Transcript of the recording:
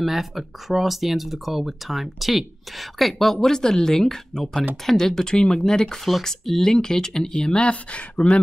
EMF across the ends of the coil with time t. Okay, well, what is the link, no pun intended, between magnetic flux linkage and EMF? Remember,